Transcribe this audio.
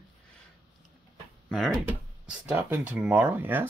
All right. Stop in tomorrow, yes.